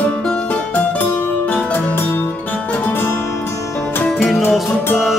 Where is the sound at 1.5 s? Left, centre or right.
Left.